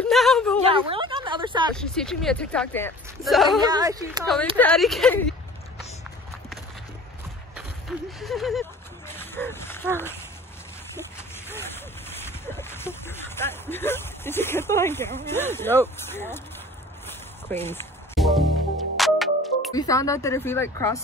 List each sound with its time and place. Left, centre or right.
0.0 s a sound: centre
0.7 s a sound: centre
1.8 s speech: centre
3.6 s speech: centre
4.6 s speech: centre
8.2 s a sound: centre
11.4 s speech: centre
17.5 s music: centre
19.7 s speech: centre